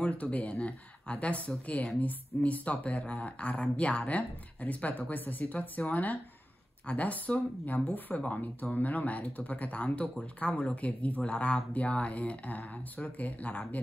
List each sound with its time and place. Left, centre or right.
0.0 s speech: left
8.4 s speech: left